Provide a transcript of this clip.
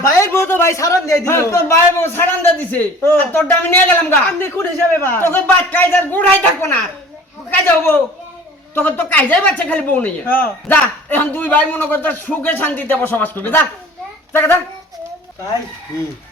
ভাইয়ের বউ তো ভাই সারান দিয়ে দিল। হ্যাঁ, তোর ভাই বউ সারান্দা দিছে, আর তোরটা আমি নিয়ে গেলাম গা। আপনি কোন হিসাবে ভাই? তোকে বাদ কাইজার গুড়াই থাকবো না, কাজে হবো তোকে তো কাইজাই বাচ্চা খালি বউ নিয়ে। হ্যাঁ। যা, এখন দুই ভাই মনে কর তোর সুখে শান্তিতে বসবাস করবি। যা যা যা। ভাই।